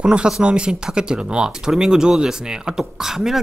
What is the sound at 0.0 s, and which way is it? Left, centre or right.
Speech, centre.